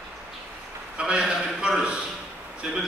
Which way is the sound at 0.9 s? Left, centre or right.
Centre.